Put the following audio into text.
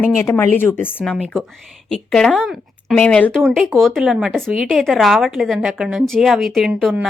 అయితే మళ్ళీ చూపిస్తున్నా మీకు. ఇక్కడ మేము వెళ్తూ ఉంటే కోతులు అనమాట. స్వీట్ అయితే రావట్లేదండి అక్కడ నుంచి, అవి తింటున్నా.